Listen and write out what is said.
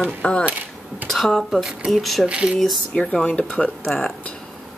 On top of each of these, you're going to put that.